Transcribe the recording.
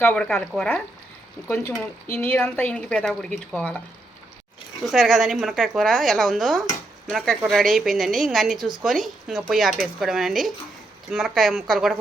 ఇంకా ఉడకాలి కూర. కొంచెం ఈ నీరంతా ఇనికిపోయేదాకా ఉడికించుకోవాలి. చూసారు కదండి మునక్కాయ కూర ఎలా ఉందో. మునక్కాయ కూర రెడీ అయిపోయిందండి. ఇంకా అన్నీ చూసుకొని ఇంకా పొయ్యి ఆపేసుకోవడమేనండి. మునక్కాయ ముక్కలు కూడా.